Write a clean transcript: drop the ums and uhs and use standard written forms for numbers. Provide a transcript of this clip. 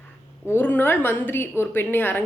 ஒரு நாள் மந்திரி ஒரு பெண்ணை.